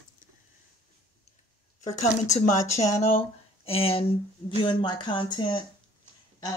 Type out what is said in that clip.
For coming to my channel and viewing my content.